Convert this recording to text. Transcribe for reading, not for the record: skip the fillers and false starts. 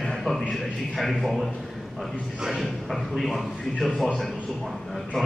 And I thought we should actually carry forward this discussion, particularly on FutureForce and also on joint.